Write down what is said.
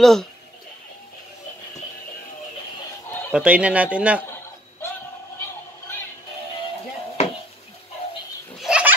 Patay na natin na.